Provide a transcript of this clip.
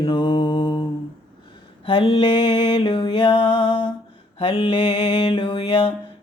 ഹല്ലേലൂയാ, ഹല്ലേലൂയാ.